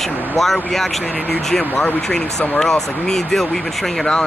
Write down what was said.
Why are we actually in a new gym? Why are we training somewhere else? Like me and Dill, we've been training at Island.